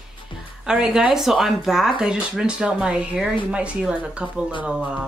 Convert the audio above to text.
Alright guys, so I'm back. I just rinsed out my hair. You might see like a couple little